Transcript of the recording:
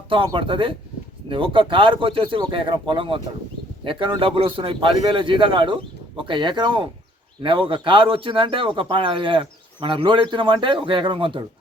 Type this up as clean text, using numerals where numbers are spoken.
మొత్తం పడుతుంది. ఒక్క కారుకు వచ్చేసి ఒక ఎకరం పొలం కొంటాడు. ఎక్కడ నుండి డబ్బులు వస్తున్నాయి? 10,000 జీతగాడు ఒక ఎకరం, ఒక కారు వచ్చిందంటే మన లోడ్ ఎత్తినామంటే ఒక ఎకరం కొంటాడు.